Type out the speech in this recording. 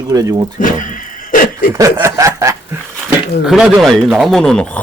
그래지 어떻게 하고. 그나저나 이 나무는.